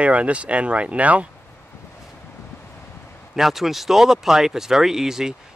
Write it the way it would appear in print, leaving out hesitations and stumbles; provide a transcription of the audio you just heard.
On this end right now. Now to install the pipe, it's very easy.